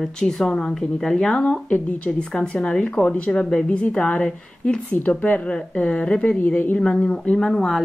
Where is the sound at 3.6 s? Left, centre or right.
Left.